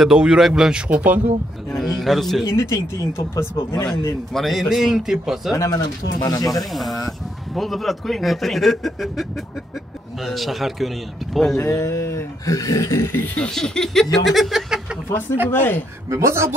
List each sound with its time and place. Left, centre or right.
0.0 s speech: centre
1.8 s a man's voice: centre
2.4 s speech: left
4.3 s a man's voice: centre
5.8 s speech: left
6.7 s a man's voice: centre
11.5 s speech: left
13.4 s a man's voice: centre
15.5 s speech: left
16.1 s speech: right